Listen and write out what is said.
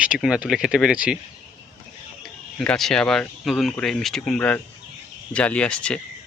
মিষ্টি কুমড়া তুলে খেতে পেরেছি। গাছে আবার নতুন করে মিষ্টি কুমড়ার জালি আসছে।